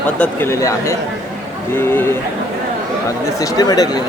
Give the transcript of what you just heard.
पद्धत केलेली आहे, ती अगदी सिस्टमॅटिकली.